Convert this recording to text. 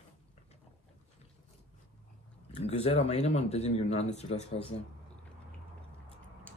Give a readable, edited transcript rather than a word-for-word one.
Güzel ama yine ama dediğim gibi nanesi biraz fazla.